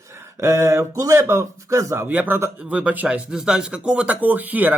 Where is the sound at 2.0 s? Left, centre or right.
Right.